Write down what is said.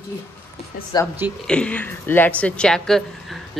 सब्जी, let's check.